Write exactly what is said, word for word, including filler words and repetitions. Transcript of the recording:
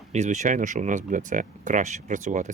І, звичайно, що у нас буде це краще працювати.